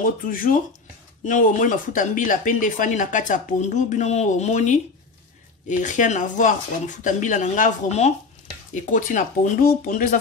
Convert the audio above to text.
Toujours no bomoni mafuta mbila mpe nde efandi na kati ya pondu. Bino mo bomoni, et rien à voir quoi. Mafuta mbila na nga vraiment ekoti na pondu. Pondu eza.